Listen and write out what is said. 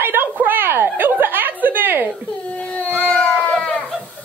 Hey, don't cry. It was an accident.